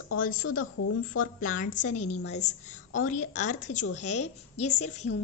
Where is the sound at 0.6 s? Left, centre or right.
Left.